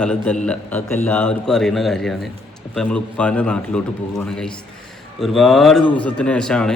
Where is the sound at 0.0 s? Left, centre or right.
Centre.